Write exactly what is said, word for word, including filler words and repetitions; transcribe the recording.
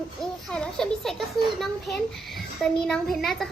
นี่แขกรับเชิญพิเศษก็คือน้องเพนตอนนี้น้องเพนน่าจะ